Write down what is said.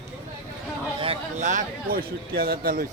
1,65,000 টাকা।